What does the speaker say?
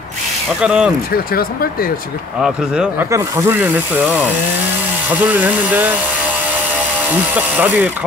아까는 제가 선발대예요 지금. 아, 그러세요? 네. 아까는 가솔린을 했어요. 네. 가솔린 했는데 딱 나중에.